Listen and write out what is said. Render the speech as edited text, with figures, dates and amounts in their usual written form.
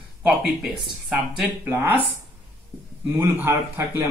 Copy paste, subject plus মূল verb থাকলে।